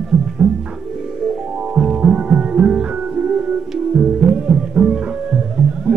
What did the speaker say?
(no speech)